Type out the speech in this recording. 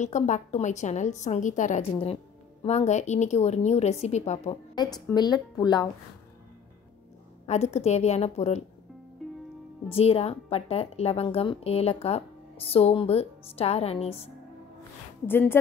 Welcome back to my channel Sangeetha Rajendran. வாங்க இன்றைக்கி ஒரு நியூ ரெசிபி பார்ப்போம். Veg millet pulao. அதுக்கு தேவையான பொருள்: ஜீரா, பட்டை, லவங்கம், ஏலக்காய், சோம்பு, ஸ்டார் அனீஸ், ஜிஞ்சர்.